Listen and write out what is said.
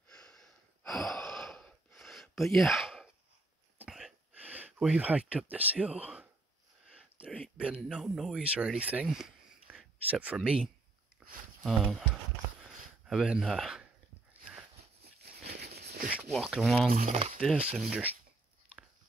But yeah, we've hiked up this hill. There ain't been no noise or anything, except for me. I've been just walking along like this and just